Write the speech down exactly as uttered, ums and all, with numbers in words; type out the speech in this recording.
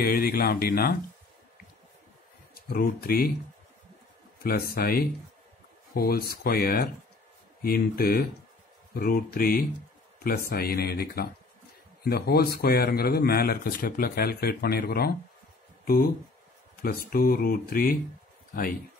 எழுதிக்கலாம் அப்படின்னா root three plus i whole square into root three plus ஐன்னு எழுதிக்கலாம். இந்த ஹோல் ஸ்கொயருங்கிறது மேலே இருக்க ஸ்டெப்பில் கால்குலேட் பண்ணியிருக்கிறோம், two plus two root three i.